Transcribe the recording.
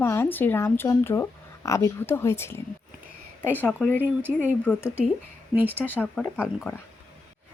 শ্রী রামচন্দ্র আবির্ভূত হয়েছিলেন। তাই সকলেরই উচিত এই ব্রতটি নিষ্ঠা সহকারে পালন করা।